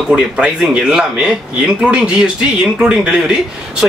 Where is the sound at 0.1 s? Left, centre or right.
Centre.